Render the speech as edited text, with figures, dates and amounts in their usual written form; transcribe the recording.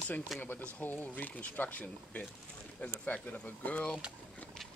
Interesting thing about this whole reconstruction bit is the fact that if a girl